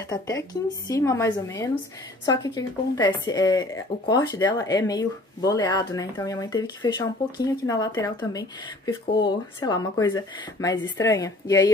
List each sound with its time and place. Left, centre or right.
0.1 s speech: centre